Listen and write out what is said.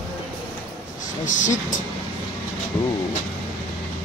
Slice it. Ooh.